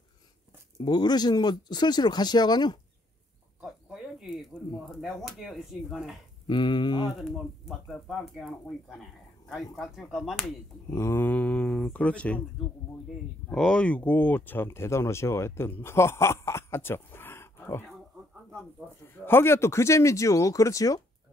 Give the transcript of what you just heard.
뭐 어르신 뭐 슬슬 가셔야가뇨? 가야지. 그 뭐 내가 혼자 있으니까네. 아들 뭐 막 밖에 안 오니까네. 같이 가만히. 그렇지. 주고 뭐 이래. 아이고 참 대단하셔 하여튼. 저. 하기야 또 그 재미지요. 그렇지요?